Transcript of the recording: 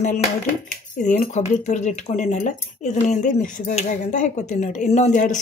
ಆಮೇಲೆ ನೋಡಿರಿ, ಇದೇನು ಕೊಬ್ಬರಿ ತುರಿದು ಇಟ್ಕೊಂಡಿನಲ್ಲ, ಇದನ್ನಿಂದ ಮಿಕ್ಸಿದಾಗಿಂದ ಹಾಕೋತೀನಿ ನೋಡಿರಿ. ಇನ್ನೊಂದು 2.